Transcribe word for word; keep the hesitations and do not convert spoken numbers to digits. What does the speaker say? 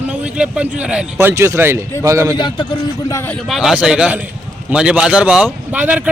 नऊ विकले, पंचवीस राहिले. पंचवीस राहिले. बघा ते कमी मित्र. जास्त करून विकून टाकायचे. बाजार कडक असं आहे का? झाले. म्हणजे बाजार भाव बाजार.